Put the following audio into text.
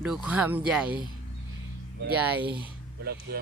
ดูความใหญ่ ใหญ่ เวลาเพื่อ